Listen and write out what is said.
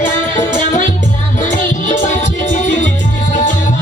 জামাই প্রাণে। ছি, ছি, ছি, ছি, ছি, ছি, শাশুড়ি।